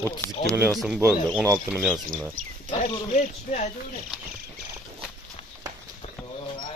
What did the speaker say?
32 million so'm bo'ldi, 16 million so'mdan. Tushmay, tushmay, haydavering.